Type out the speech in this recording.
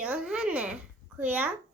Hene kuya.